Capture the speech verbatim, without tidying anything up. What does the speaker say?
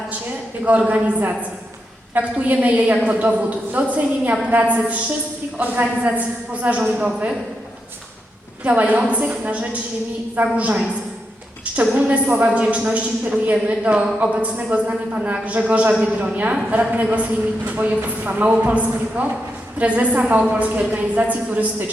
Jego organizacji. Traktujemy je jako dowód docenienia pracy wszystkich organizacji pozarządowych działających na rzecz ziemi zagórzańskiej. Szczególne słowa wdzięczności kierujemy do obecnego z nami pana Grzegorza Biedronia, radnego Sejmiku Województwa Małopolskiego, prezesa Małopolskiej Organizacji Turystycznej.